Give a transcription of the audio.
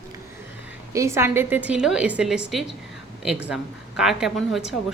এই সানডেতে ছিল এসএলএসটির এক্সাম। কার কেমন হয়েছে অবশ্যই।